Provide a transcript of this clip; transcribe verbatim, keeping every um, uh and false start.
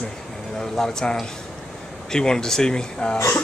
And, you know, a lot of times he wanted to see me. Uh,